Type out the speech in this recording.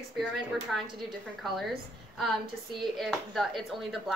Experiment, we're trying to do different colors to see if it's only the black.